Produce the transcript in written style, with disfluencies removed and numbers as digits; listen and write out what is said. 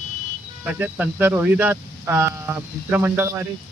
तशेंच संत रोहिदास मित्रमंडळ वारी.